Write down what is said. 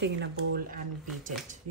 In a bowl and beat it.